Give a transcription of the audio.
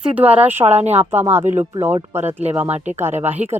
દ્વારા શાળાને આપવામાં આવેલો પ્લોટ પરત લેવા માટે કાર્યવાહી.